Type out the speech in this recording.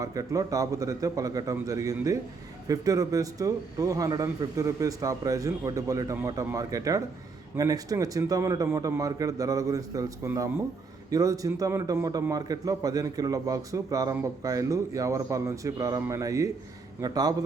మార్కెట్లో టాప్ ధర అయితే పలకటం జరిగింది. ₹50 to ₹250 top price in Vaddipalli tomato market yard. ఇంకా నెక్స్ట్ ఇంకా చింతామణి టమోటా మార్కెట్ ధరల గురించి తెలుసుకుందాము. ఈరోజు చింతామణి టమోటా మార్కెట్లో 15 కిలోల బాక్సు ప్రారంభ కాయలు 50 రూపాయల నుంచి ప్రారంభమైనాయి. ఇంకా టాప్.